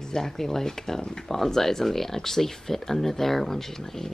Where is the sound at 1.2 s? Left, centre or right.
Centre.